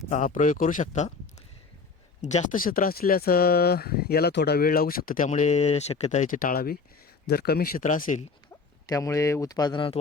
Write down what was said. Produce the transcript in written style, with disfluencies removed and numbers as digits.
प्रयोग करू शकता. जास्त क्षेत्र असल्यास याला थोडा वेळ लागू शकतो, त्यामुळे शक्यता याची टाळावी. जर कमी क्षेत्र असेल त्यामुळे उत्पादनात.